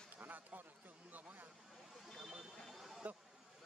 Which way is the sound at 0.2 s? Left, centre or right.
Right.